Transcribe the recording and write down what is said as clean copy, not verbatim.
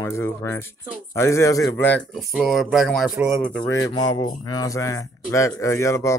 Too French. You see, I see the black floor, black and white floor with the red marble. You know what I'm saying? Black, yellow ball.